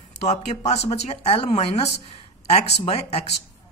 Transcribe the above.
तो आपके पास बच गया L minus x by x।